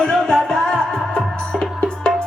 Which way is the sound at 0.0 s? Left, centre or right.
Centre.